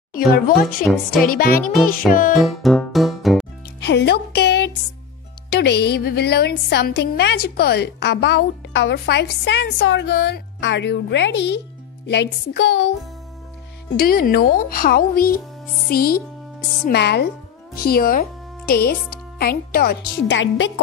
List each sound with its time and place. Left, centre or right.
0.3 s a woman's voice: left
2.3 s music: centre
3.8 s a woman's voice: left
13.9 s a woman's voice: left